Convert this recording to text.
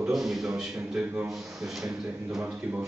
Podobni do Matki Bożej.